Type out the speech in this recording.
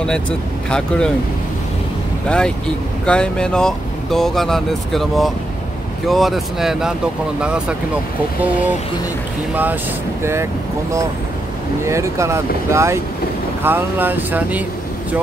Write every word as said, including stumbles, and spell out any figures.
熱タクルンだいいっかいめの動画なんですけども、今日はですね、なんとこの長崎のココウォークに来まして、この見えるかな、大観覧車に乗